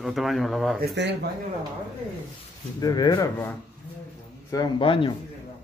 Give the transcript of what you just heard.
Otro baño lavable. Este es el baño lavable. De veras, va. O sea, un baño.